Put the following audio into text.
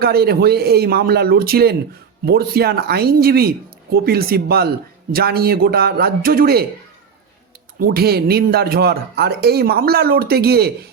সরকারের হয়ে এই মামলা লড়ছিলেন বর্ষিয়ান আইনজীবী কপিল সিব্বল, জানিয়ে গোটা রাজ্য জুড়ে উঠে নিন্দার ঝড়। আর এই মামলা লড়তে গিয়ে